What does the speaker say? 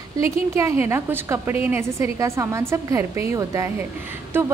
लेकिन क्या है ना, कुछ कपड़े नेसेसरी का सामान सब घर पे ही होता है। तो।